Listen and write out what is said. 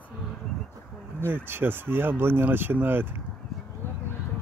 Сейчас яблоня начинает.